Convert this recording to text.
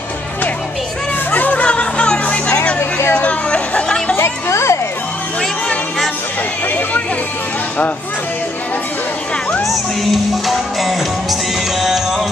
There we go. That's good. Huh?